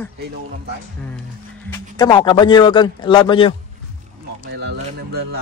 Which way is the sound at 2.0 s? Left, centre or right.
Centre.